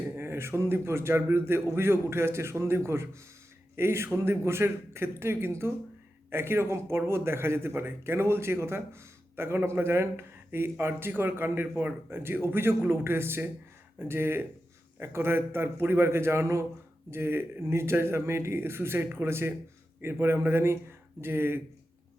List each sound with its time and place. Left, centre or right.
0.2 s a man's voice: right